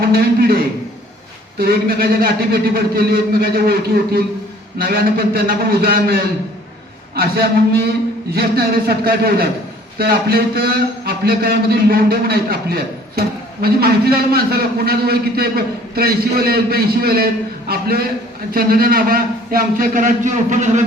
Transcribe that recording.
नवीन पिढी आहे, तर एकमेकाच्या गाठी भेटी पडतील, एकमेकाच्या ओळखी होतील, नव्यानं पण त्यांना पण उजाळा मिळेल. अशा म्हणून मी ज्येष्ठ नागरिक सत्कार ठेवलात. तर आपल्या इथं आपल्या काळामध्ये लोंढे म्हणून आहेत आपल्या, म्हणजे माहिती झालं माणसाला कोणाचं वय किती आहे, 83 वय आहेत, 82 वय आहेत. आपले चंद्रकांत आबा हे आमच्या कराडचे उपनगर.